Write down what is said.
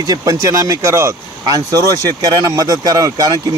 पंचनामे करावं आणि सर्व शेतकऱ्यांना मदत करावं, कारण की.